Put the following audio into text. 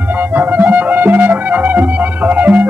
(no speech)